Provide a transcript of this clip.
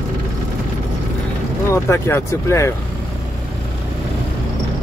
Ну вот так я отцепляю.